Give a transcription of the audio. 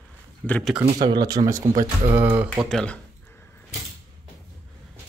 Drept că nu stau eu la cel mai scump hotel.